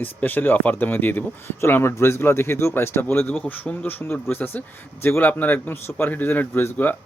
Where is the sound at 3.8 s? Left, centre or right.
Left.